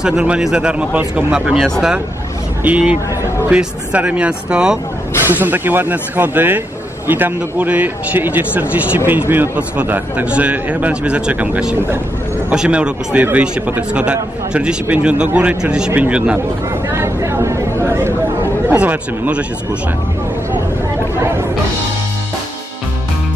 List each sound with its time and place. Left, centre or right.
0.0 s a man's voice: centre
5.2 s a man's voice: right
16.9 s a sound: right
18.8 s speech: centre
21.2 s music: right